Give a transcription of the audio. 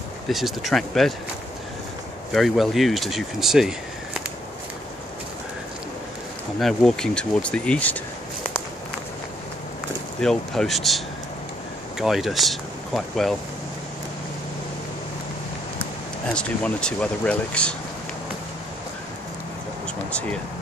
This is the trackbed, very well used as you can see. I'm now walking towards the east. The old posts guide us quite well, as do one or two other relics of what was once here.